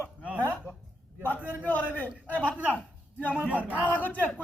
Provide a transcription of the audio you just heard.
হ্যাঁ, বাতিজার বিয়ে হরে রে। এই ভাতিজা, তুই আমার কালা করছে।